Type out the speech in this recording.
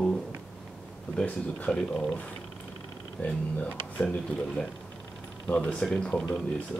The best is to cut it off and send it to the lab. Now the second problem is